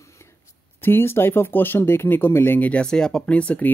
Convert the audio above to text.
These type of question देखने को मिलेंगे। जैसे आप अपनी स्क्रीन।